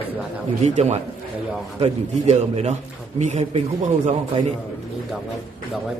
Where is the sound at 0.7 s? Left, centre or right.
Right.